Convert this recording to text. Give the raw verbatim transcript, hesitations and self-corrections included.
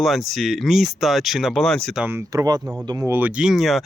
Балансі міста чи на балансі там приватного домоволодіння.